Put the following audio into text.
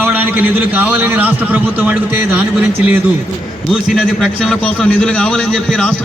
రావడానికి నిధులు కావాలని రాష్ట్ర ప్రభుత్వం అడిగితే దాని గురించి లేదు. మూసీ నది ప్రక్షాళన కోసం నిధులు కావాలని చెప్పి రాష్ట్ర